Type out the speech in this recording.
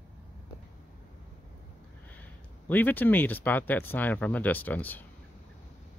Leave it to me to spot that sign from a distance.